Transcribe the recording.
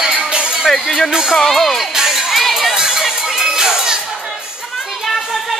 Hey, get your new car a hug.